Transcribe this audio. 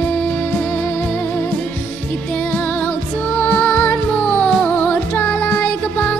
I tel lo chuan maw ṭalai ka bang.